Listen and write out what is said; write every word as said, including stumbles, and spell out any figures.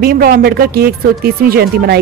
भीमराव अंबेडकर की एक सौ इकतीसवीं जयंती मनाई।